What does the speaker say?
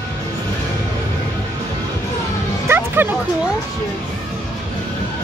That's kind of cool.